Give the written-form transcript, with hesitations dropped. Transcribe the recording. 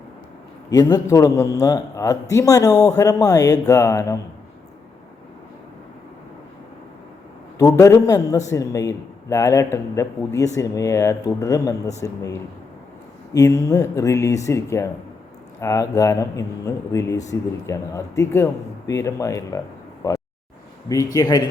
എന്ന് തുടങ്ങുന്ന അതിമനോഹരമായ ഗാനം തുടരും എന്ന സിനിമയിൽ, ലാലേട്ടന്റെ പുതിയ സിനിമയായ തുടരും എന്ന സിനിമയിൽ ഇന്ന് റിലീസിരിക്കുകയാണ്. ആ ഗാനം ഇന്ന് റിലീസ് ചെയ്തിരിക്കുകയാണ്. അതിഗംഭീരമായുള്ള പാട്ട്. BK.